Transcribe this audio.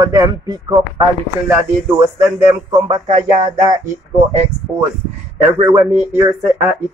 Dem pick up a likkle a di dose, then dem come back a yard and it go expose. Everywhere mi hear seh a it.